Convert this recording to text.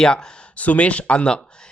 സുമേഷ് അന്ന്.